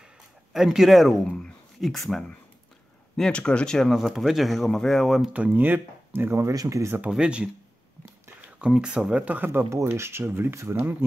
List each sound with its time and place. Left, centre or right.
0.5 s speech: centre
1.2 s speech: centre
3.9 s speech: centre
5.3 s speech: right
7.1 s speech: centre; by 10.9 s right